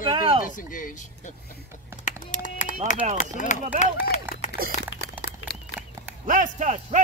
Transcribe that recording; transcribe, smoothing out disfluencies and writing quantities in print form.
Bell. Disengage. La Belle. La Belle. Last touch. Right.